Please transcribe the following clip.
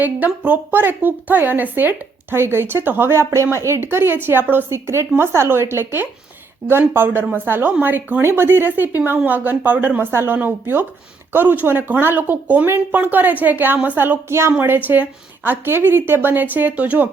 એકદમ પ્રોપર એ કૂક થઈ અને સેટ થઈ ગઈ છે. તો હવે આપણે એમાં એડ કરીએ છીએ આપણો સિક્રેટ મસાલો, એટલે કે ગન પાવડર મસાલો. મારી ઘણી બધી રેસીપીમાં હું આ ગન પાવડર મસાલોનો ઉપયોગ કરું છું અને ઘણા લોકો કોમેન્ટ પણ કરે છે કે આ મસાલો ક્યાં મળે છે, આ કેવી રીતે બને છે. તો જો.